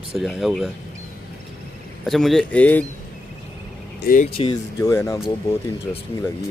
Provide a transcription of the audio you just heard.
सजाया हुआ है। अच्छा, मुझे एक चीज़ जो है ना वो बहुत इंटरेस्टिंग लगी।